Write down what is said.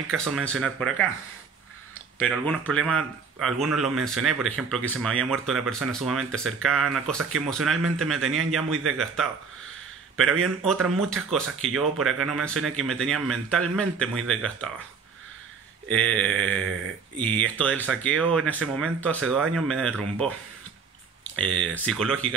El caso mencionar por acá. Pero algunos problemas, algunos los mencioné, por ejemplo, que se me había muerto una persona sumamente cercana, cosas que emocionalmente me tenían ya muy desgastado. Pero habían otras muchas cosas que yo por acá no mencioné que me tenían mentalmente muy desgastado. Y esto del saqueo en ese momento, hace 2 años, me derrumbó psicológicamente.